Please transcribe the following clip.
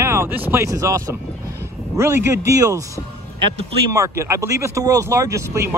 Now, this place is awesome. Really good deals at the flea market. I believe it's the world's largest flea market.